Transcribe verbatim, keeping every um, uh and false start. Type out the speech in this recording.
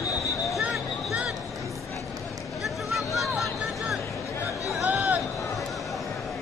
Kick, kick! Get your left leg back, J J! Behind!